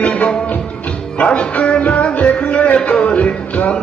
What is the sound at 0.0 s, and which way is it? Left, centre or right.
Music, left.